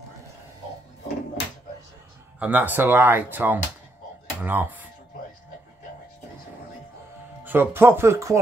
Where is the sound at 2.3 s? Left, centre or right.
Centre.